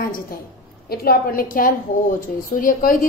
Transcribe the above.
સાંજ થાય, એટલો આપણને ખ્યાલ હોવો જોઈએ. સૂર્ય કઈ